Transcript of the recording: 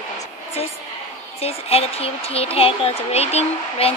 This activity tackles reading.